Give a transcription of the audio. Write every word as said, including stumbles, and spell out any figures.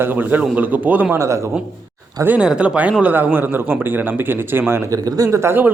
தகவல்கள் உங்களுக்கு போதுமானதாகவும் அதே நேரத்தில் பயனுள்ளதாகவும் இருந்திருக்கும் அப்படிங்கிற நம்பிக்கை நிச்சயமாக எனக்கு இருக்கிறது. இந்த தகவல்.